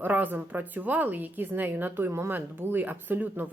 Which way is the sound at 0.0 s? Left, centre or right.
Right.